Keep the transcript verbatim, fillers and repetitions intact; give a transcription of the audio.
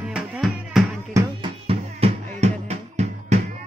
है उधर आंटी लोग, इधर है।